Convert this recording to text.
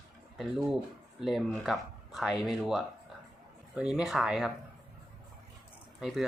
เป็นรูปเลมกับใครไม่รู้อะ ตัวนี้ไม่ขายครับ ให้เพื่อน